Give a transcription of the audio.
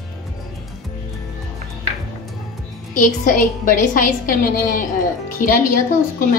एक बड़े साइज़ का मैंने खीरा लिया था, उसको मैंने।